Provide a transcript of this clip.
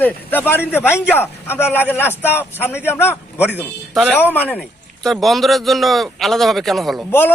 তা বাড়িতে ভাঙ্গা আমরা লাগে রাস্তা সামনে দিয়ে আমরা ভরি দেবো, সেও মানে নেই। তো বন্দরের জন্য আলাদাভাবে কেন হলো? বলো।